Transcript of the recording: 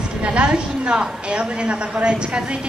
好きな良浜のオブジェのところへ近づいて。